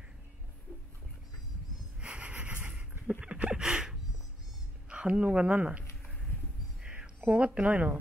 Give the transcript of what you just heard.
反応がなんなん？怖がってないな。